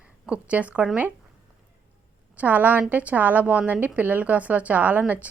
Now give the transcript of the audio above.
Cook చేసుకోవడమే. చాలా అంటే చాలా బాగుందండి. పిల్లలకు అసలు చాలా నచ్చింది.